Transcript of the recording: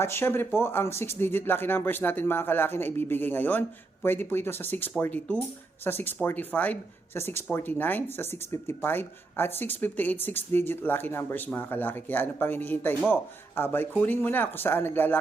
At syempre po, ang 6-digit lucky numbers natin, mga kalaki, na ibibigay ngayon, pwede po ito sa 642, sa 645, sa 649, sa 655, at 658 6-digit lucky numbers, mga kalaki. Kaya ano pang hinihintay mo? Abay, kunin mo na kung saan naglalaki.